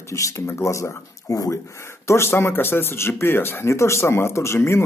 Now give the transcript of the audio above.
Практически на глазах. Увы. То же самое касается GPS. Не то же самое, а тот же минус.